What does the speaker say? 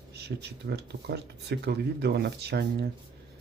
Ще четверту карту. Цикл відео навчання.